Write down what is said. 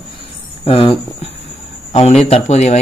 அவனுடைய தற்போதைய